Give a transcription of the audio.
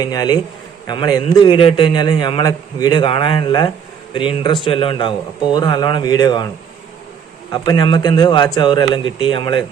കഴിഞ്ഞാൽ നമ്മൾ എന്ത് വീഡിയോ ഇട്ട് കഴിഞ്ഞാലും നമ്മളെ വീഡിയോ കാണാനുള്ള ഒരു ഇൻട്രസ്റ്റും എല്ലാം ഉണ്ടാകും. അപ്പോൾ ഓറ് നല്ലോണം വീഡിയോ കാണും. അപ്പം നമുക്കെന്ത് വാച്ച് അവർ എല്ലാം കിട്ടി. നമ്മളെ.